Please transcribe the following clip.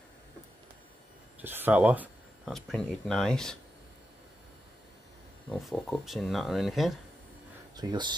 Just fell off. That's printed nice. No fuck ups in that or anything. So you'll